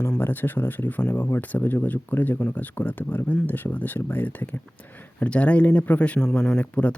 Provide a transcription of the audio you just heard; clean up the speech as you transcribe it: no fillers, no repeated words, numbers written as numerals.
Number আছে, সরাসরি ফোনে বা হোয়াটসঅ্যাপে যোগাযোগ করে যে কোনো কাজ করাতে পারবেন দেশে বা দেশের বাইরে থেকে। আর যারা এই লাইনে প্রফেশনাল, মানে অনেক পুরাতন।